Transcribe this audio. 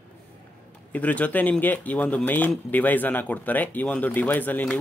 ಇದ್ರ ಜೊತೆ ನಿಮಗೆ ಈ ಒಂದು ಮೈನ್ ಡಿವೈಸನ್ನು ಕೊಡ್ತಾರೆ. ಈ ಒಂದು ಡಿವೈಸಲ್ಲಿ ನೀವು